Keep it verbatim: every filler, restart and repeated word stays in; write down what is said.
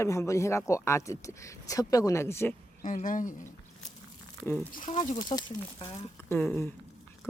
한번 해갖고 아, 첫 배구나, 그지? 네, 난 응. 사가지고 썼으니까. 응, 응.